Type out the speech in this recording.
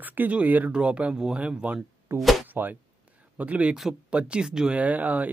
इसके जो air drop हैं वो हैं 125, मतलब 125 जो है।